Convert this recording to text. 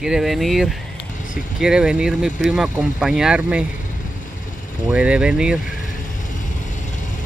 Quiere venir, si quiere venir mi primo a acompañarme, puede venir.